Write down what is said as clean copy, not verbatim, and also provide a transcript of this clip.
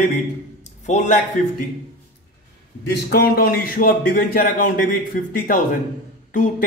Debit 4,50,000. Discount on issue of debenture account debit 50,000 to.